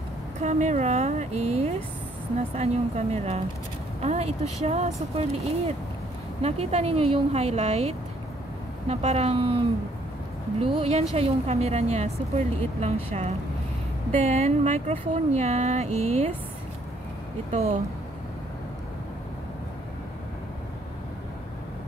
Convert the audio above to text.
Camera is, nasaan yung camera? Ah, ito siya. Super liit. Nakita ninyo yung highlight na parang blue? Yan siya yung camera niya. Super liit lang siya. Then, microphone niya is ito.